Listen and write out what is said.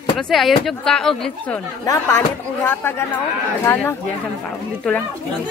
Kasi ayaw jud kaog litson. Na panit akong hatagan na oh. Sana. Diyan sa kaog dito lang.